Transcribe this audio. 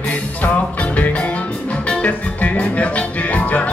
He talked to me. Yes, he did, yes, he did, y'all.